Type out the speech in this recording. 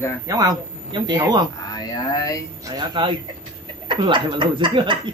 Giống không? Giống chị Hữu không? Trời ơi. Trời ơi. Lại mà lùi xuống ơi.